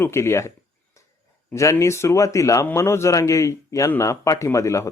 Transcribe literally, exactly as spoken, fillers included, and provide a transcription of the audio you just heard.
केली आहे, ज्यांनी सुरुवातीला मनोज जरांगे यांना पाठिंबा दिला होता.